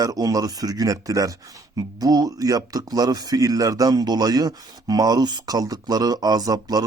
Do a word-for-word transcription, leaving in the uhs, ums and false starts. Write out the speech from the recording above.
Onları sürgün ettiler. Bu yaptıkları fiillerden dolayı maruz kaldıkları azapları.